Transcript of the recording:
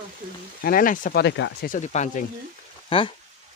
Enek-enek sepote gak sesuk dipancing. Hah?